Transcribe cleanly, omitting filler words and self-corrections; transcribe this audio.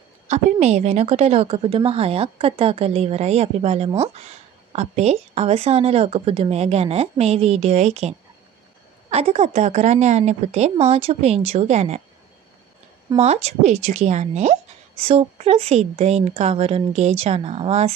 අපි මේ වෙනකොට ලෝක පුදුම හයක් කතා කරලා ඉවරයි. අපි බලමු අපේ අවසාන ලෝක පුදුමය ගැන මේ වීඩියෝ එකෙන්. අද කතා කරන්න යන්නේ පුතේ මාචු පිචු ගැන. මාචු පිචු කියන්නේ සුප්‍රසිද්ධ ඉන්කාවරුන්ගේ ජනාවාස.